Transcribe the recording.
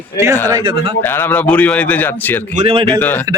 ঠিক আছে, রাইখা দেন, হ্যাঁ। আর আমরা বুড়িমারিতে যাচ্ছি আর কি। বুড়িমারি।